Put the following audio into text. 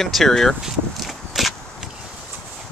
Interior.